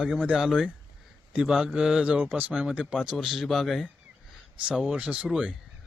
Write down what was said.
बागेमध्ये आलो आहे. ती बाग जवळपास माझ्या मते 5 वर्षाची बाग आहे, 6 वर्ष सुरू आहे.